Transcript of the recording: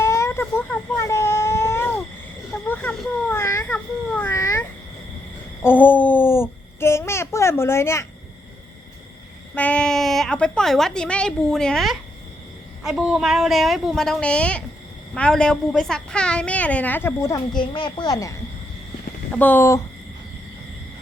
วตะบูหอมหัวแล้วตะบูหอมหัวหอมหัว โอ้โห เกงแม่เปื้อนหมดเลยเนี่ย แม่เอาไปปล่อยวัดดีแม่ไอ้บูเนี่ยฮะ ไอ้บูมาเร็วๆไอ้บูมาตรงนี้ มาเร็วบูไปซักผ้าให้แม่เลยนะจะบูทำเกงแม่เปื้อนเนี่ย อะบู